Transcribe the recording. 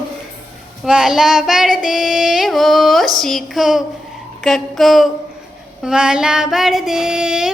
વાલા બળદેવો શીખો કક્કો વાલા બળદેવ.